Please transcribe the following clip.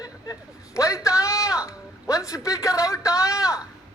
ಹೋಯ್ತಾ? ಒಂದ್ ಸ್ಪೀಕರ್ ಔಟಾ?